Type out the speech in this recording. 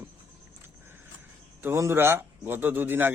তো বন্ধুরা, গত দুদিন আগে।